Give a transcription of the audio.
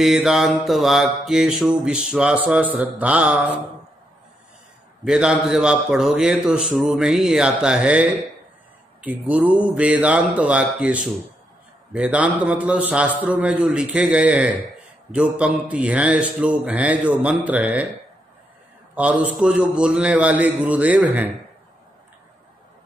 वेदांत वाक्येषु विश्वास श्रद्धा। वेदांत जब आप पढ़ोगे तो शुरू में ही ये आता है कि गुरु वेदांत वाक्येषु। वेदांत मतलब शास्त्रों में जो लिखे गए हैं, जो पंक्ति हैं, श्लोक हैं, जो मंत्र है, और उसको जो बोलने वाले गुरुदेव हैं।